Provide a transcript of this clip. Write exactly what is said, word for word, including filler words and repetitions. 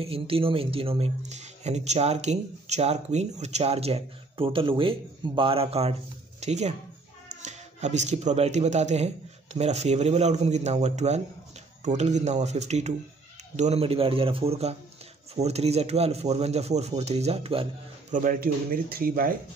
इन तीनों में, इन तीनों में, यानी चार किंग, चार क्वीन और चार जैक, टोटल हुए बारह कार्ड। ठीक है, अब इसकी प्रोबेबिलिटी बताते हैं। तो मेरा फेवरेबल आउटकम कितना हुआ ट्वेल्व, टोटल कितना हुआ फिफ्टी टू, दोनों में डिवाइड जा रहा फोर का, फोर थ्री ज़ा twelve, four one ज़ा four, four three ज़ा ट्वेल्व, प्रोबेबिलिटी होगी मेरी थ्री बाय।